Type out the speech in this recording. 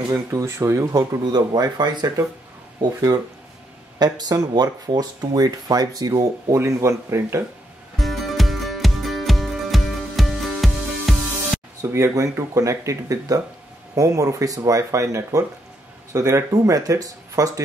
I'm going to show you how to do the Wi-Fi setup of your Epson Workforce 2850 all-in-one printer. So we are going to connect it with the home or office Wi-Fi network. So there are two methods. First